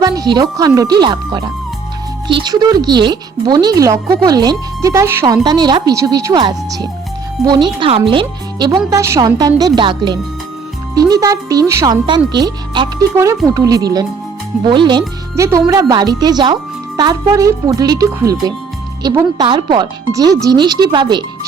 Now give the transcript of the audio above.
হীরকখণ্ডটি লাভ করা। কিছু দূর গিয়ে বণিক লক্ষ্য করলেন যে তার সন্তানেরা পিছু পিছু আসছে। বণিক থামলেন এবং তার সন্তানদের ডাকলেন। তিনি তার তিন সন্তানকে একটি করে পুঁটুলি দিলেন, বললেন যে তোমরা বাড়িতে যাও, তারপর এই পুঁটলিটি খুলবে এবং তারপর যে জিনিসটি পাবে।